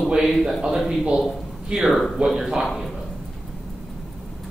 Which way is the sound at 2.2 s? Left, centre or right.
Centre.